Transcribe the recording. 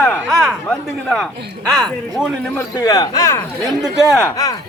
வந்துக்குதான். கூலி நிமிர்த்துங்க. நிமிர்ந்துட்டு.